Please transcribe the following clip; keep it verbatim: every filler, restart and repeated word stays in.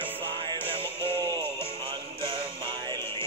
Them all under my.